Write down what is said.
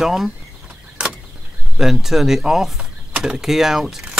On, then turn it off, take the key out.